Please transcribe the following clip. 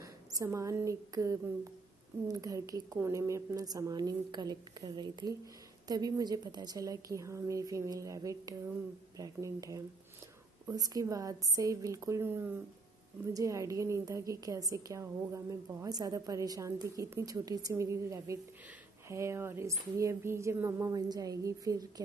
सामान एक घर के कोने में अपना सामान कलेक्ट कर रही थी, तभी मुझे पता चला कि हाँ, मेरी female rabbit pregnant है। उसके बाद से बिल्कुल मुझे आइडिया नहीं था कि कैसे क्या होगा। मैं बहुत ज़्यादा परेशान थी कि इतनी छोटी सी मेरी रैबिट है और इसलिए अभी जब मम्मा बन जाएगी फिर क्या।